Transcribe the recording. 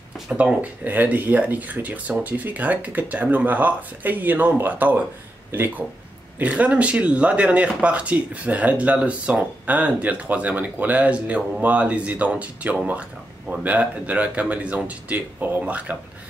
Donc هذه هي l'écriture scientifique، هكا كتعاملوا معها في اي nombre عطاوه ليكم. غنمشي la dernière partie في هاد la leçon 1 ديال 3 année collège اللي هما les identités remarquables، وما ادراك ما les identités remarquables.